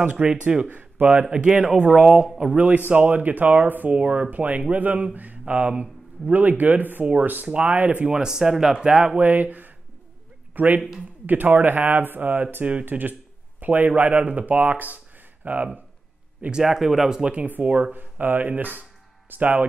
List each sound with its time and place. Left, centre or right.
0.0 s speech: right
0.7 s speech: right
1.3 s speech: right
2.5 s speech: right
3.9 s speech: right
8.1 s speech: centre
9.2 s speech: right
16.6 s speech: centre
17.2 s speech: right
17.9 s speech: right